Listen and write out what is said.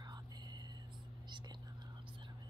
Girl is, she's getting a little upset over.